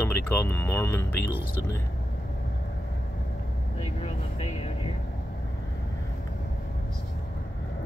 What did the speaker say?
Somebody called them Mormon beetles, didn't they? They grow them big out here.